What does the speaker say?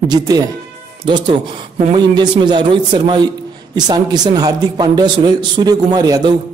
जीते हैं। दोस्तों मुंबई इंडियंस में जहां रोहित शर्मा, ईशान किशन, हार्दिक पांड्या, सूर्य कुमार यादव।